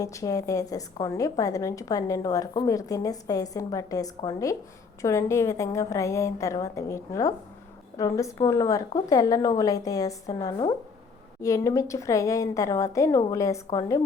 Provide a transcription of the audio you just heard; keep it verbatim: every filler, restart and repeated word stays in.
మిర్చి అయితే వేసేసుకోండి. పది నుంచి పన్నెండు వరకు మీరు తినే స్పైసీని బట్టి వేసుకోండి. చూడండి, ఈ విధంగా ఫ్రై అయిన తర్వాత వీటిలో రెండు స్పూన్ల వరకు తెల్ల నువ్వులు అయితే వేస్తున్నాను. ఎండుమిర్చి ఫ్రై అయిన తర్వాతే నువ్వులు వేసుకోండి.